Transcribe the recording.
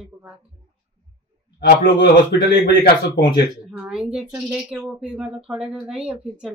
आप लोग हॉस्पिटल 1 बजे के आसपास पहुंचे थे? हाँ, इंजेक्शन दे के वो फिर मतलब थोड़े देर रही और फिर चल।